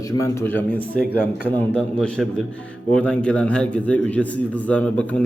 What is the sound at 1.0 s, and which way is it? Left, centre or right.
Speech, centre.